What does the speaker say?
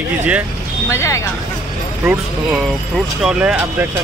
कीजिए, मजा आएगा। फ्रूट स्टॉल है, आप देख सकते।